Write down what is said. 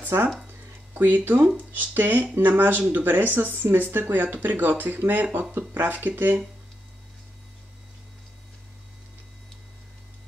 Които ще намажем добре с сместа, която приготвихме от подправките.